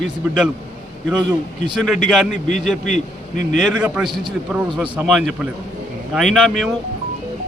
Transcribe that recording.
BC బిడ్డలు ఈరోజు కిషన్ రెడ్డి గారిని బీజేపీని నేరుగా ప్రశ్నించి ఇప్పటివరకు సమాధానం చెప్పలేదు. అయినా మేము